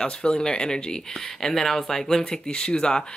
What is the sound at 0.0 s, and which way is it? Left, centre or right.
Speech, centre.